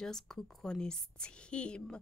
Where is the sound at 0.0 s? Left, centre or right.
Centre.